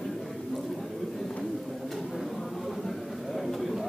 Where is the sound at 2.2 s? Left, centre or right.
Centre.